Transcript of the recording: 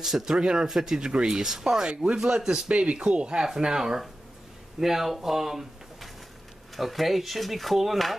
It's at 350 degrees. All right, we've let this baby cool half an hour. Now, okay, it should be cool enough.